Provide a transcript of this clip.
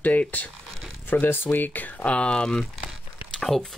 Update for this week. Hopefully.